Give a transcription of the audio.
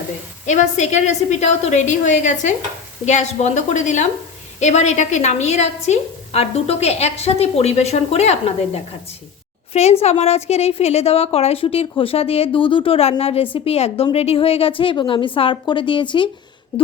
এবার সেকেন্ড রেসিপিটাও তো রেডি হয়ে গেছে, গ্যাস বন্ধ করে দিলাম। এবার এটাকে নামিয়ে রাখছি আর দুটোকে একসাথে পরিবেশন করে আপনাদের দেখাচ্ছি। ফ্রেন্ডস, আমার আজকের এই ফেলে দেওয়া কড়াইশুটির খোসা দিয়ে দুটো রান্নার রেসিপি একদম রেডি হয়ে গেছে এবং আমি সার্ভ করে দিয়েছি।